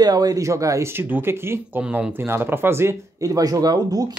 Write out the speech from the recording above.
O ideal é ele jogar este Duque aqui, como não tem nada para fazer, ele vai jogar o Duque.